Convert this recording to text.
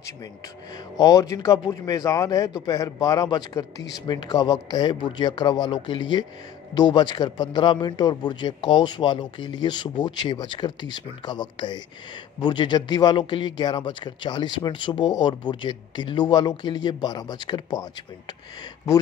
Minute. और जिनका बुर्ज मेज़ान है, दोपहर 12:30 का वक्त है। बुर्ज अकरब वालों के लिए 2:15 और बुर्ज कौस वालों के लिए सुबह 6:30 का वक्त है। बुर्ज जद्दी वालों के लिए 11:40 सुबह और बुर्ज दिल्लू वालों के लिए 12:05। बुर्ज।